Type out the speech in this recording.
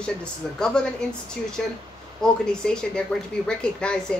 This is a government institution, organization. They're going to be recognizing.